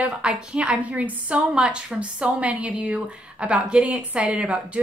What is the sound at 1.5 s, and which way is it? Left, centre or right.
A woman's voice, centre.